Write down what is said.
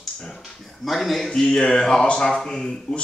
Ja. Ja, marginalt. De har også haft en.